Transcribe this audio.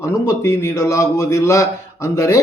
ಅನುಮತಿ ನೀಡಲಾಗುವುದಿಲ್ಲ. ಅಂದರೆ.